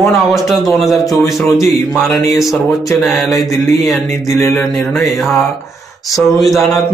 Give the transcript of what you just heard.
2 August 2024 रोजी माननीय सर्वोच्च न्यायालय दिल्ली यांनी दिलेला निर्णय हा संविधानात्मक.